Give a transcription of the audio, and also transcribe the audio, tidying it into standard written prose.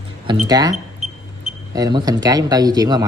Hình cá. Đây là mức hình cá, chúng ta di chuyển qua.